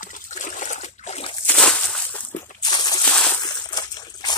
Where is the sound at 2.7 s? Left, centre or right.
Centre.